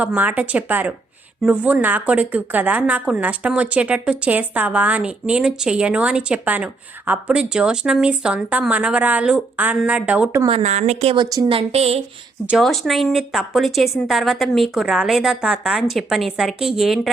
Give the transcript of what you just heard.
మాట చెప్పారు, నువ్వు నా కొడుకు కదా, నాకు నష్టం వచ్చేటట్టు చేస్తావా అని. నేను చెయ్యను అని చెప్పాను. అప్పుడు జ్యోత్స్న మీ సొంత మనవరాలు అన్న డౌట్ మా నాన్నకే వచ్చిందంటే, జ్యోత్స్న ఇన్ని తప్పులు చేసిన తర్వాత మీకు రాలేదా తాత అని చెప్పనేసరికి, ఏంట్రా.